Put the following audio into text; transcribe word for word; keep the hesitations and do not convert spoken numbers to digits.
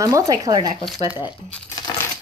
A multicolor necklace with it.